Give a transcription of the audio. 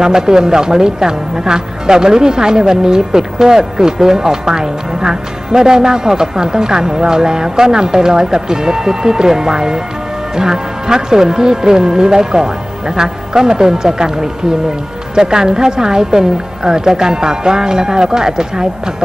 เรามาเตรียมดอกมะลิกันนะคะ ดอกมะลิที่ใช้ในวันนี้ปิดขั้วกลีบเลี้ยงออกไปนะคะ เมื่อได้มากพอกับความต้องการของเราแล้ว ก็นำไปร้อยกับกิ่งเล็บคุดที่เตรียมไว้ นะคะ พักส่วนที่เตรียมนี้ไว้ก่อนนะคะ ก็มาเตรียมแจกันกันอีกทีหนึ่งแจกันถ้าใช้เป็นแจกันปากกว้างนะคะเราก็อาจจะใช้ผัก